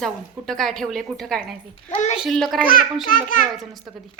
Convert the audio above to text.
जाऊन कुठं काय ठेवले, कुठं काय नाही ते. शिल्लक राहिलेलं पण शिल्लक ठेवायचं नसतं कधी.